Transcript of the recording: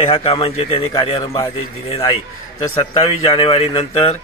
ह्या कामांचे त्यांनी कार्यारंभ आदेश दिले नाही तर 27 जानेवारी नंतर.